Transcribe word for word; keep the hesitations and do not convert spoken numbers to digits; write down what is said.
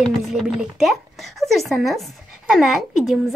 Birlikte hazırsanız hemen videomuza.